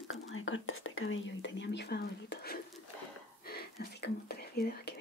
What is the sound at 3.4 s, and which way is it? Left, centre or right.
Whispering, left.